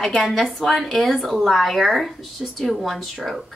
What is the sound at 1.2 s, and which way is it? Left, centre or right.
A woman's voice, centre.